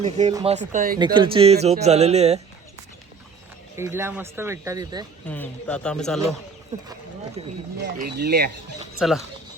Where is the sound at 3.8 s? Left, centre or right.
Centre.